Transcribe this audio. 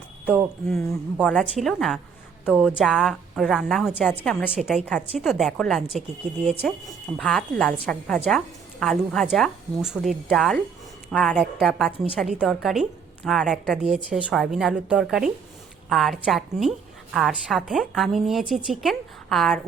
তো বলা ছিল না, তো যা রান্না হচ্ছে আজকে আমরা সেটাই খাচ্ছি। তো দেখো লাঞ্চে কী কী দিয়েছে: ভাত, লাল শাক ভাজা, আলু ভাজা, মুসুরির ডাল, আর একটা পাঁচমিশালি তরকারি, আর একটা দিয়েছে সয়াবিন আলুর তরকারি, আর চাটনি, আর সাথে আমি নিয়েছি চিকেন আর।